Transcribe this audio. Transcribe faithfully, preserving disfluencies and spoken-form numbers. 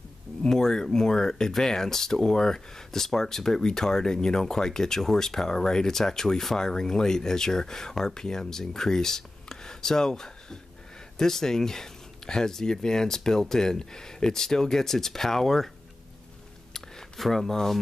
more, more advanced, or the spark's a bit retarded and you don't quite get your horsepower right. It's actually firing late as your R P Ms increase. So this thing has the advance built in. It still gets its power from, um,